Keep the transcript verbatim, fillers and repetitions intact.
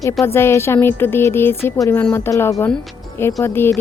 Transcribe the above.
এ পর্যায়ে এসে আমি একটু দিয়ে দিয়েছি পরিমাণ মতো লবণ। এরপর দিয়ে।